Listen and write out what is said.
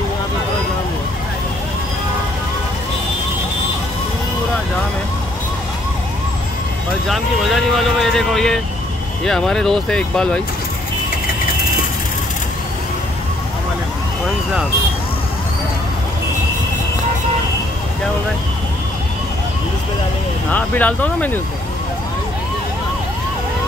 यहाँ पे पूरा जाम हुआ, पूरा जाम है और जाम की वजह नहीं मालूम है। ये देखो, ये हमारे दोस्त है इकबाल भाई। साहब क्या बोल रहे हैं? हाँ अभी डालता हूँ ना मैं न्यूज़ पे।